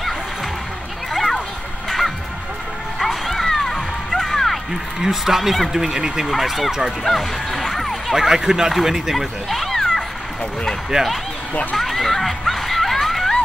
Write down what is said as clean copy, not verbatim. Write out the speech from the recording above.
You stopped me from doing anything with my soul charge at all. Like, I could not do anything with it. Oh, really? Yeah. Block.